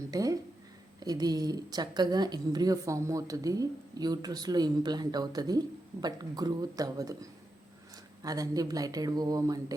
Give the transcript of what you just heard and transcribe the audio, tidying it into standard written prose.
అంటే ఇది చక్కగా ఎంబ్రియో ఫామ్ అవుతుంది, యూట్రస్లో ఇంప్లాంట్ అవుతుంది, బట్ గ్రోత్ అవ్వదు. అదండి బ్లైటెడ్ ఓవం అంటే.